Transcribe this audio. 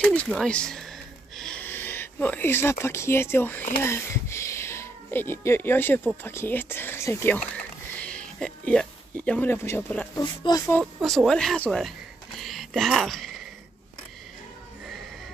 Kändes nice. I sådana här paket, jag köper på paket, tänker jag. Jag funderar på att köpa det. Vad så är det här så är det? Det här.